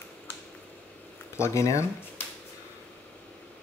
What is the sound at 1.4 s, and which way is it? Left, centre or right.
Speech, left.